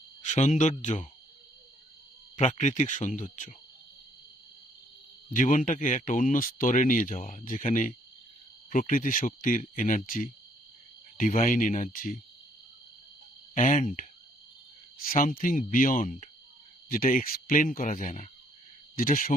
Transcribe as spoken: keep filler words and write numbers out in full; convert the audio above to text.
সৌন্দর্য, প্রাকৃতিক সৌন্দর্য, জীবনটাকে একটা অন্য স্তরে নিয়ে যাওয়া, যেখানে প্রকৃতি শক্তির energy, divine energy and something beyond, যেটা এক্সপ্লেন করা যায় না, যেটা।